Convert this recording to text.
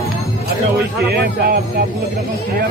আচ্ছা, ওই কাপগুলো কিরকম?